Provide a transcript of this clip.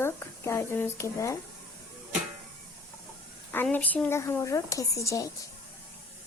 Gördüğünüz gibi. Annem şimdi hamuru kesecek.